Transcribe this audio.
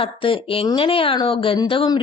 സത്ത് എങ്ങനെയാണോ ഗന്ധവും